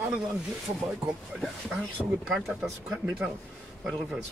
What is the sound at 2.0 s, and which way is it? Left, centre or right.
Speech, left.